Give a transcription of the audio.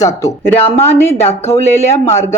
जातो. रामाने दाखवलेल्या मार्गाने.